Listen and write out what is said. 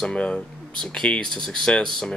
Some keys to success, some